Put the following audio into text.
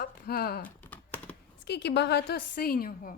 Опа! Скільки багато синього.